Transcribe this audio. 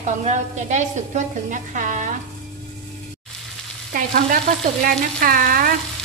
ของเราจะได้สุกทั่วถึงนะคะ ไก่ของเราก็สุกแล้วนะคะ